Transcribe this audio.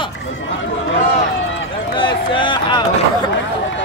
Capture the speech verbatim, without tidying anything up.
الساحة.